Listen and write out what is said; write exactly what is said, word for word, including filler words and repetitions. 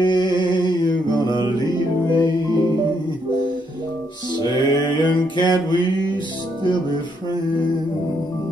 You're gonna leave me, saying, can't we still be friends?